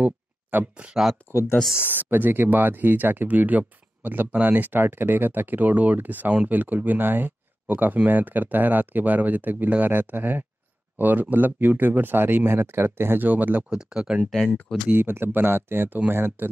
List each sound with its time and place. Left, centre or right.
0.0 s a sound: right
1.3 s speech: left
1.8 s speech: right
13.7 s speech: centre
14.9 s speech: right